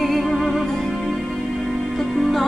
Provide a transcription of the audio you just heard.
But no.